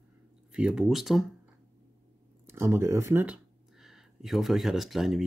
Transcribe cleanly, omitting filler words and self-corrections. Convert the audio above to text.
Vier Booster haben wir geöffnet. Ich hoffe, euch hat das kleine Video